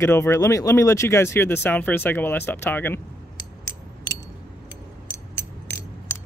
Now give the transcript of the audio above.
Get over it. Let me let you guys hear the sound for a second while I stop talking.